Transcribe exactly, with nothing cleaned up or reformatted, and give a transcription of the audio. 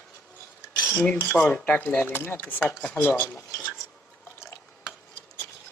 Milk powder टाकलेले ना, ते सारखं हलवावं लागतं.